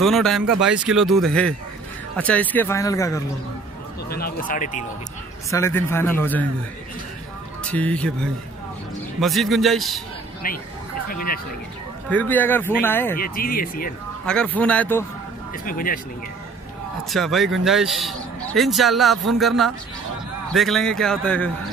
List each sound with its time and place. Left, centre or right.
0.0 s speech: centre
4.1 s speech: left
5.5 s speech: centre
7.7 s speech: centre
10.4 s speech: left
12.1 s speech: centre
13.2 s speech: left
14.2 s speech: centre
15.6 s speech: left
17.1 s speech: centre